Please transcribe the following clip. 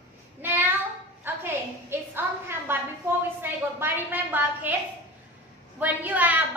Now, okay, it's on time, but before we say goodbye, remember, kids, when you are